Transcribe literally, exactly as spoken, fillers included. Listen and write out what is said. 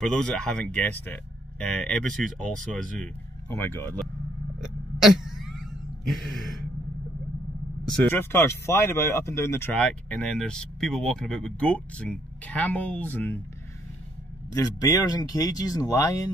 For those that haven't guessed it, uh, Ebisu's also a zoo. Oh my god, look. So drift cars flying about up and down the track, and then there's people walking about with goats and camels, and there's bears in cages and lions.